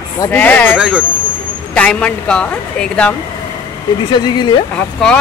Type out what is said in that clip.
Very good. Diamond का एकदम। ये दिशा जी के लिए। Of course.